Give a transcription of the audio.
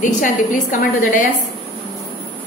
Deekshanti, please come to the dais.